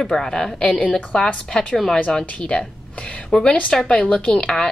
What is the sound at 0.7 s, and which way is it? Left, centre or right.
Speech, left.